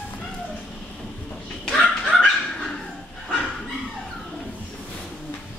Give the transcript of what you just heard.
(no speech)